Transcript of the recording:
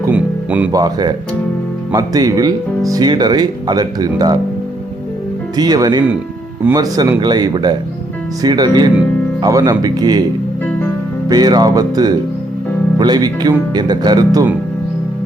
முன்பாக மத்தேயுவில் சீடரை அதட்டுகின்றார். தீயவனின் விமர்சனங்களை விட சீடர்களின் அவநம்பிக்கையை பேராபத்து விளைவிக்கும் என்ற கருத்தும்.